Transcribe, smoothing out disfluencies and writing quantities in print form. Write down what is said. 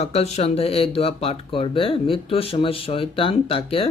সকাল সন্ধ্যায় এই দোয়া পাঠ করবে, মৃত্যুর সময় শয়তান তাকে